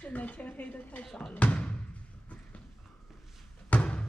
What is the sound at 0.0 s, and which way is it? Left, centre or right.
Speech, left.